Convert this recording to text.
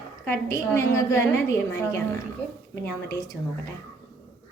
കട്ടി നിങ്ങൾക്ക് തന്നെ തീരുമാനിക്കാവുന്നതാണ്. അപ്പം ഞാൻ ഒന്ന് ടേസ്റ്റ് ചെയ്ത് നോക്കട്ടെ.